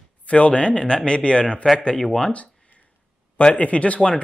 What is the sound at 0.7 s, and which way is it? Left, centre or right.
Speech, left.